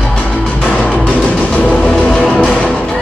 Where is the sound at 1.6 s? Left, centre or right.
Left.